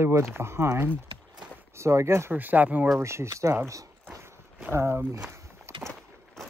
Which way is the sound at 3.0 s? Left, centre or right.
Right.